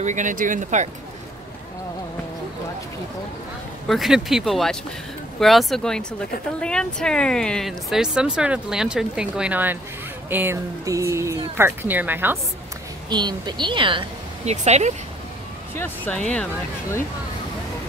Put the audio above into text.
Are we going to do in the park? Watch people. We're going to people watch. We're also going to look at the lanterns. There's some sort of lantern thing going on in the park near my house. But yeah, you excited? Yes, I am actually.